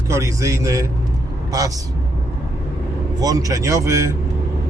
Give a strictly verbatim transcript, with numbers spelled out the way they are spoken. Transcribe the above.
Kolizyjny pas włączeniowy.